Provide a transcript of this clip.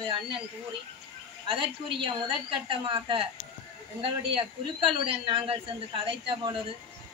அண்ணன் கூறி அதற்குரிய முதற்கட்டமாக எங்களுடைய குருக்களுடன் நாங்கள் சென்று கதைத்த பொழுது.